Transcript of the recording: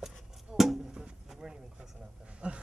You weren't even close enough.